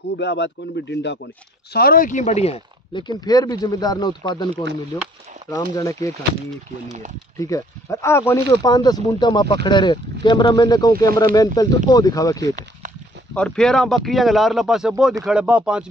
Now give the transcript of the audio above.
खूब है, आ बात कोनी भी डिंडा कोनी, सारो ही की बढ़िया है, लेकिन फिर भी जमींदार ने उत्पादन कोनी मिलियो। राम जाने के कहानी है के नहीं है, ठीक है। और आ कोनी कोई 5-10 बूंटा में पकड़े रे, कैमरामैन ने कहूँ, कैमरामैन पहले तो वो दिखावे खेत, और फिर आ बकरियां के लारले पासे वो दिखाड़े, बा 5।